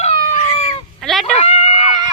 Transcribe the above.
Laddu.